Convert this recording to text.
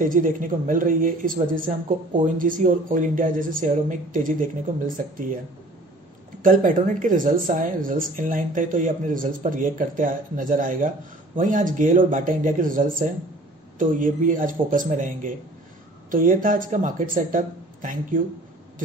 तेजी देखने को मिल रही है। इस वजह से हमको ONGC और ऑयल इंडिया जैसे शेयरों में तेजी देखने को मिल सकती है। कल पेट्रोनेट के रिजल्ट्स आए, results in line थे, तो ये अपने रिजल्ट्स पर रिएक्ट करते नजर आएगा। वहीं आज गेल और बाटा इंडिया के रिजल्ट्स हैं, तो ये भी आज फोकस में रहेंगे। तो ये था आज का market setup. Thank you.